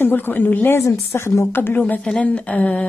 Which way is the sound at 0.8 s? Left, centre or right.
Left.